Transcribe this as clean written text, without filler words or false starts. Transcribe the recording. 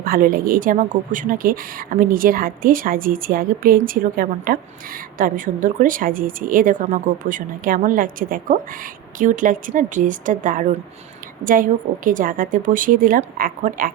ভালো লাগে। এই যে আমার গোপুসোনাকে আমি নিজের হাত দিয়ে সাজিয়েছি, আগে প্লেন ছিল কেমনটা, তো আমি সুন্দর করে সাজিয়েছি। এ দেখো আমার গোপুসোনা কেমন লাগছে, দেখো কিউট লাগছে না, ড্রেসটা দারুণ। যাই হোক, ওকে জায়গাতে বসিয়ে দিলাম। এখন।